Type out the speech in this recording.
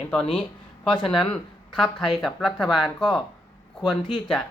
ตอนนี้ เพราะฉะนั้นทัพไทยกับรัฐบาลก็ควรที่จะ